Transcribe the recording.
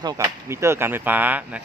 เท่ากับมิเตอร์การไฟฟ้านะ